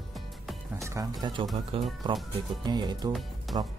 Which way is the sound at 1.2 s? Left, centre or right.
Centre.